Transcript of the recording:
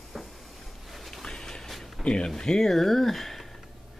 In here,